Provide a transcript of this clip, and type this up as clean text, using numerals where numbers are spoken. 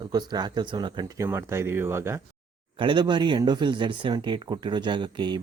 ಅದಕ್ಕೋಸ್ಕರ ಆ ಕೆಲಸವನ್ನು ಕಂಟಿನ್ಯೂ ಮಾಡ್ತಾ ಇದ್ದೀವಿ ಇವಾಗ. ಕಳೆದ ಬಾರಿ ಎಂಡೋಫಿಲ್ Z78 ಕೊಟ್ಟಿರೋ ಜಾಗಕ್ಕೆ ಈ